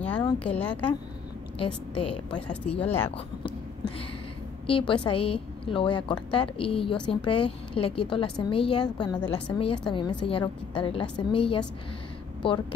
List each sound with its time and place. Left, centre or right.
0.0 s a sound: centre
1.6 s a woman's voice: left
2.3 s speech: centre
4.6 s a woman's voice: left